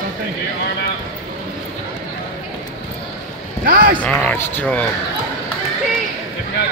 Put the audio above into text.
Get your arm out. Nice! Nice job.